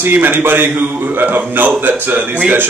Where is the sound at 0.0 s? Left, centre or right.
Right.